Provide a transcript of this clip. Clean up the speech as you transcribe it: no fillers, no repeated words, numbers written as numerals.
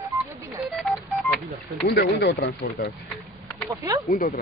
E bine. Unde o transportați? Poftim? Unde o